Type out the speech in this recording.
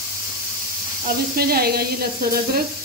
अब इसमें जाएगा ये लहसुन अदरक।